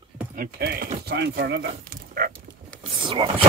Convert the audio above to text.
Okay, it's time for another swap.